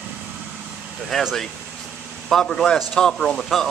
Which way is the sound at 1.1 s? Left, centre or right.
Centre.